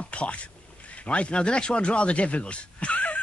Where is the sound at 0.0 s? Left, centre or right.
Left.